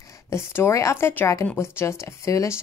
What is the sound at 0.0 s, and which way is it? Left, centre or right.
A woman's voice, left.